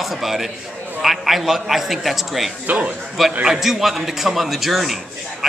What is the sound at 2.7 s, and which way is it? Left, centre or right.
Speech, right.